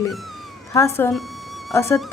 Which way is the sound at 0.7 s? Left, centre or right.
Centre.